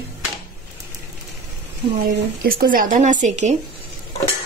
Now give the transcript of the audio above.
हमारे इसको ज़्यादा ना सेके।